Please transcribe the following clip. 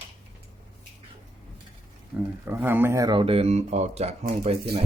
เขาห้ามไม่ให้เราเดินออกจากห้องไปที่ไหน